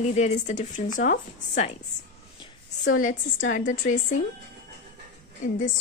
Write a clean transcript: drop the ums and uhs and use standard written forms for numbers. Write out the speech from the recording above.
There is the difference of size. So let's start the tracing in this.